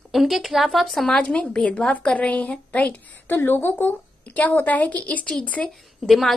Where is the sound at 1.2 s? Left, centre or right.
Left.